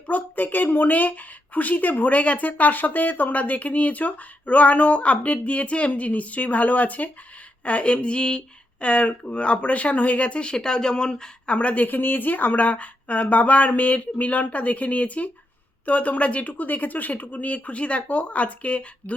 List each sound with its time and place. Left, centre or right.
0.1 s speech: left; by 11.5 s centre
11.5 s speech: left